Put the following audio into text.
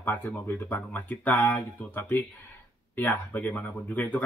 Parkir mobil depan rumah kita gitu. Tapi ya bagaimanapun juga itu.